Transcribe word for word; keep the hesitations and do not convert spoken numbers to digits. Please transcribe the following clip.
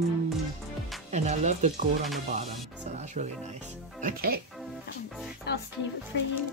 And I love the gold on the bottom, so that's really nice. Okay. I'll sleeve it for you.